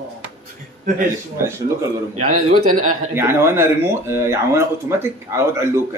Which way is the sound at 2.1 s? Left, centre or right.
Right.